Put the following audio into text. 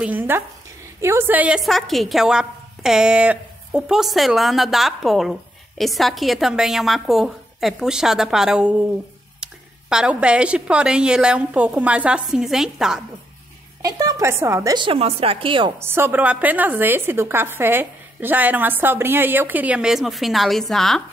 Linda. E usei esse aqui, que é o Porcelana da Apollo. Esse aqui também é uma cor puxada para o bege, porém ele é um pouco mais acinzentado. Então, pessoal, deixa eu mostrar aqui, ó. Sobrou apenas esse do café. Já era uma sobrinha e eu queria mesmo finalizar.